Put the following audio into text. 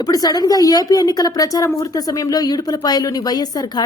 ఇప్పుడు సడన్ గా ఏపీ ఎన్నికల ప్రచార ముహూర్త సమయంలో ఇడుపులపాయలోని వైఎస్ఆర్ ఘాట్.